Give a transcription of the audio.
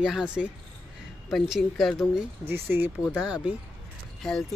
यहाँ से पंचिंग कर दूँगी, जिससे ये पौधा अभी हेल्थी।